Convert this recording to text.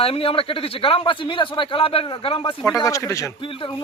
এমনি আমরা কেটে দিচ্ছি, গ্রামবাসী মিলে সবাই, ক্লাবের গ্রামবাসী মিলে কটা গাছ আমরা কেটেছেন? ফিল্ডের।